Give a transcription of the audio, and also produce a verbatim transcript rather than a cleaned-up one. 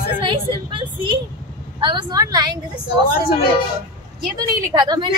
This is very simple. See, I was not lying. This is so simple. ये तो नहीं लिखा था मैंने।